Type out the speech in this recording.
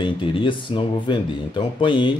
Interesse, senão eu vou vender. Então eu apanhei.